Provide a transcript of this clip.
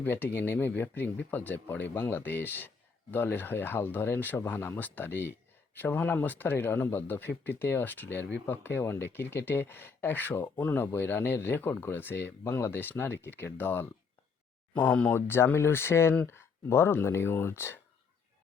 ব্যাটিংয়ে নেমে ব্যাটিং বিপর্যয়ে পড়ে বাংলাদেশ। দলের হয়ে হাল ধরেন শোভানা মুস্তারি। শোভানা মুস্তারির অনবদ্য 50-তে অস্ট্রেলিয়ার বিপক্ষে ওয়ানডে ক্রিকেটে 189 রানের রেকর্ড গড়েছে বাংলাদেশ নারী ক্রিকেট দল। মোহাম্মদ জামিল হোসেন, বরেন্দ্র নিউজ।